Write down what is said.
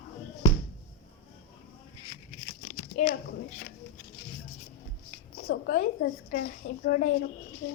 এরকমের। So guys, আজকে এই ভিডিওটা এরকম।